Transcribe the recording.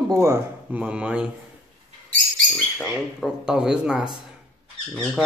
Boa mamãe. Então, talvez nasça. Nunca.